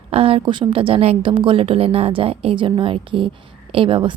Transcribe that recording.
আর কুসুমটা যেন একদম গলে টলে না যায়, এই জন্য আর কি এই ব্যবস্থা।